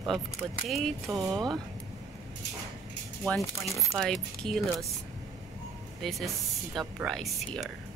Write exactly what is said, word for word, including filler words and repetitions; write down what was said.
Of potato, one point five kilos. This is the price here.